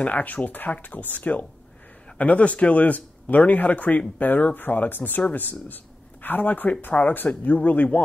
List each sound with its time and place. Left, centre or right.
0.0 s speech: left